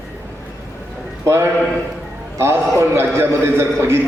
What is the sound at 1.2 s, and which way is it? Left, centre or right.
A man's voice, right.